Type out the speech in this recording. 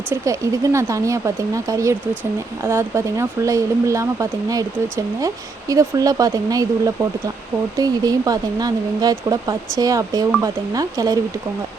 வச்சுருக்க இதுக்கு நான் தனியாக பார்த்திங்கன்னா கறி எடுத்து வச்சுருந்தேன். அதாவது பார்த்திங்கன்னா ஃபுல்லாக எலும்பு இல்லாமல் பார்த்திங்கன்னா எடுத்து வச்சுருந்தேன். இதை ஃபுல்லாக பார்த்திங்கன்னா இது உள்ளே போட்டுக்கலாம். போட்டு இதையும் பார்த்திங்கன்னா அந்த வெங்காயத்து கூட பச்சையாக அப்படியேவும் பார்த்திங்கன்னா கிளறி விட்டுக்கோங்க.